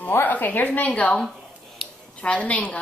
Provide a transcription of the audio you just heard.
More? Okay, here's mango. Try the mango.